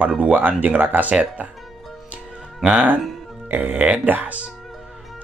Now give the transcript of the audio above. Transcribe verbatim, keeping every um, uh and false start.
Paduduaan jeung Rakaseta. Ngan edas.